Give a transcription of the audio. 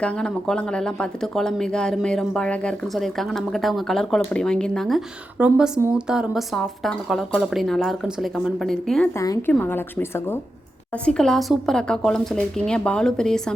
நம்ம கோலங்களெல்லாம் பார்த்துட்டு கோலம் மிக அருமை, ரொம்ப அழகாக இருக்குன்னு சொல்லியிருக்காங்க. நம்மக்கிட்ட அவங்க கலர் கோலப்பொடி வாங்கியிருந்தாங்க. ரொம்ப ஸ்மூத்தாக ரொம்ப சாஃப்டாக அந்த கலர் கோலப்பொடி நல்லா இருக்குன்னு சொல்லி கமெண்ட் பண்ணியிருக்கீங்க. Thank you Mahalakshmi சகோ. சசிகலா சூப்பர் அக்கா கோலம் சொல்லியிருக்கீங்க. பாலு பெரியசாமி.